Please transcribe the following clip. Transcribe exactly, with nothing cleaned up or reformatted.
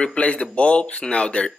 Replace the bulbs, now they're